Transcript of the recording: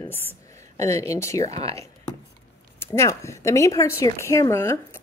And then into your eye. Now, the main parts of your camera.